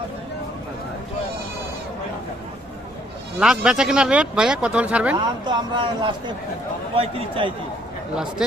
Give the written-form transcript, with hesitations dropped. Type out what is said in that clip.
Last বেচা কেনার rate ভাইয়া কত হলে ছাড়বেন? দাম তো আমরা লাস্টে 35 চাইছি। লাস্টে।